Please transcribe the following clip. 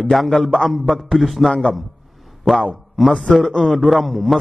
Jàngal ba am bac plus nangam. Waaw, master 1 du ramm.